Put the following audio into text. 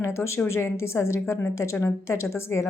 व शिवजयंती साजरी करण्यात त्याच्यातच गेला.